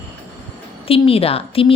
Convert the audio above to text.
ತಿಮಿರ.